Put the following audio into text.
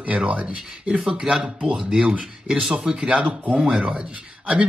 Herodes. Ele foi criado por Deus, ele só foi criado com Herodes. A Bíblia